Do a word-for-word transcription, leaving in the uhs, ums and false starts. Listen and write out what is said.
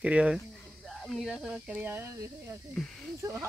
Quería ver. Mira, solo quería ver, dice así.